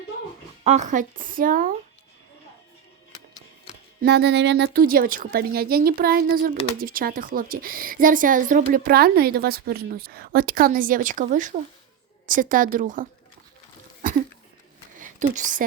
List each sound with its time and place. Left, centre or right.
0.6 s a woman's voice: right
4.0 s a woman's voice: right
14.0 s a sound: right